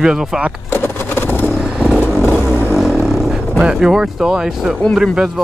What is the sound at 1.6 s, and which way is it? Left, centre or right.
Vehicle, centre.